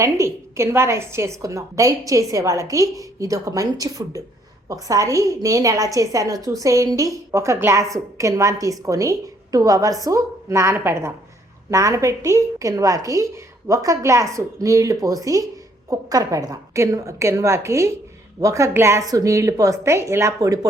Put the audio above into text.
రండి quinoa rice చేసుకుందాం. Diet చేసే వాళ్ళకి ఇది ఒక మంచి ఫుడ్. ఒకసారి నేను ఎలా చేశానో చూసేయండి. ఒక గ్లాసు కిన్వాని తీసుకొని 2 అవర్స్ నానపెడదాం. నానబెట్టి కిన్వాకి ఒక గ్లాసు నీళ్లు పోసి కుక్కర్ పెడదాం. కిన్వాకి ఒక గ్లాసు నీళ్లు పోస్తే ఇలా పొడి.